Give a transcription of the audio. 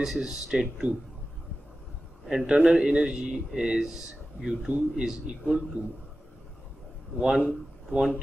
This is state 2. Internal energy is U2 is equal to 120.